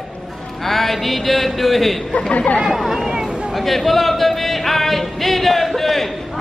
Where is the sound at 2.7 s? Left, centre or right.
Centre.